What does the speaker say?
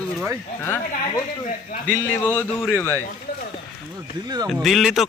হ্যাঁ, দিল্লি বহু দূরে ভাই। দিল্লি তো।